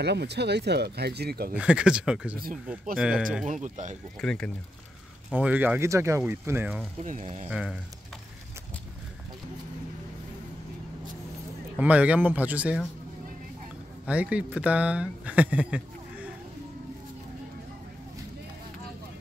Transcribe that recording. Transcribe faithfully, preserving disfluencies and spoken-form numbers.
가려면 차가 있어야 가지니까. 그죠, 그죠. 무슨 뭐 버스가 예. 저 오는 것도 아니고. 그러니까요. 어, 여기 아기자기하고 이쁘네요. 그러네. 예. 엄마 여기 한번 봐주세요. 아이고 이쁘다.